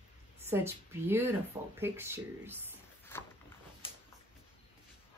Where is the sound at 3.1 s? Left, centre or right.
Centre.